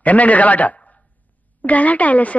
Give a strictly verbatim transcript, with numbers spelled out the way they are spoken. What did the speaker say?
என்னங்க கலாட்டா? கலாட்டா இல்ல சார்.